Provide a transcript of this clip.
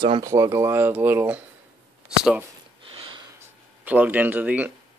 To unplug a lot of the little stuff plugged into the